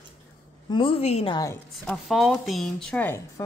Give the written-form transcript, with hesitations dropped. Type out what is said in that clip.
Movie night, a fall themed tray.